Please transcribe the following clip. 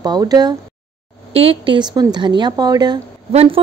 Powder, 1 teaspoon धनिया powder, 1/4।